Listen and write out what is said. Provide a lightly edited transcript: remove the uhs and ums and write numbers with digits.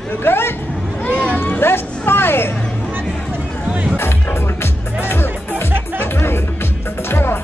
You good? Yeah. Let's try it. 1, 2, 3, 4.